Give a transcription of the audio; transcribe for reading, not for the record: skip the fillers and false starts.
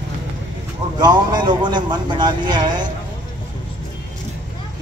और गांव में लोगों ने मन बना लिया है।